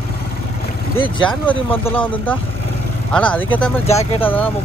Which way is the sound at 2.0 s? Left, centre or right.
Centre.